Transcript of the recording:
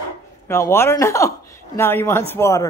You want water now? Now he wants water.